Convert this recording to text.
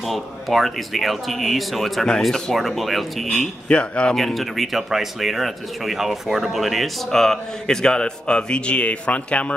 Part is the LTE, so it's our most affordable LTE. Yeah. I'll get into the retail price later to show you how affordable it is. It's got a VGA front camera.